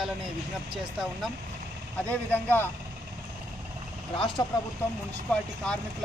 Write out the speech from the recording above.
విజ్ఞప్తి చేస్తూ ఉన్నాం. అదేవిధంగా రాష్ట్ర ప్రభుత్వం మున్సిపాలిటీ కార్మికుల